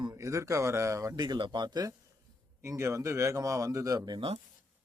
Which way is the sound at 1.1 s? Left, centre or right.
Right.